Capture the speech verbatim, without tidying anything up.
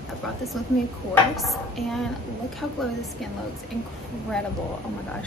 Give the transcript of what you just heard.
I brought this with me, of course, and look how glowy the skin looks. Incredible. Oh my gosh.